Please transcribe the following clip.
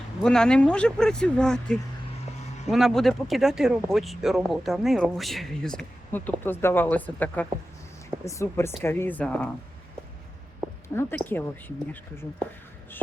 Вона не може працювати. Вона буде покидати роботу, а в неї робоча віза. Ну, тобто, здавалося, така суперська віза. Ну, таке, в общем, я ж кажу.